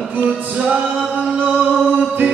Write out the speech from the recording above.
Kut chak lo.